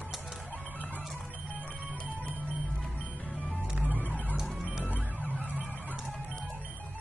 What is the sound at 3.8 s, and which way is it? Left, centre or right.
Music, right.